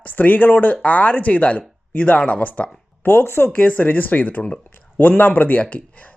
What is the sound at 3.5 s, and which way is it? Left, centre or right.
Speech, left.